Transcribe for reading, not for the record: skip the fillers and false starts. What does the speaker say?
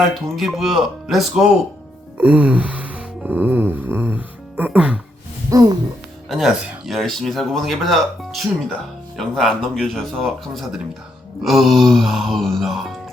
동기부여 let's go! 안녕하세요. 열심히 살고 보는 개발자 추입니다. 영상 안 넘겨주셔서 감사드립니다.